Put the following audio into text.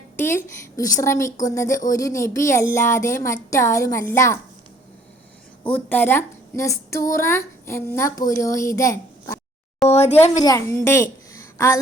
ട്ടിൽ വിശ്രമിക്കുന്നത് ഒരു നബിയല്ലാതെ മറ്റാരുമല്ല. ഉത്തരം: നസ്തൂറ എന്ന പുരോഹിതൻ. ചോദ്യം 2.